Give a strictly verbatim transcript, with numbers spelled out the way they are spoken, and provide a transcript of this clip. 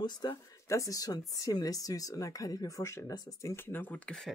Muster. Das ist schon ziemlich süß und da kann ich mir vorstellen, dass das den Kindern gut gefällt.